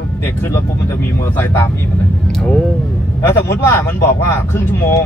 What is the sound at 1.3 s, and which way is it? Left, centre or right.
Speech, left.